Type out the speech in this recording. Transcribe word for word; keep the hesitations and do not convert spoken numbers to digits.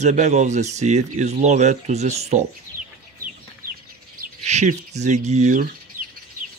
The back of the seat is lowered to the stop. Shift the gear.